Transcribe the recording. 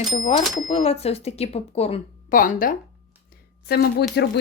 Товар купила, це ось такий попкорн панда. Це, мабуть, робити.